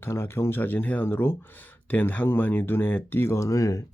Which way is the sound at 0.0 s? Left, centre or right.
Left.